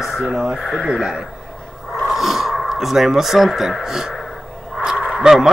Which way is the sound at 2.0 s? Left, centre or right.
Centre.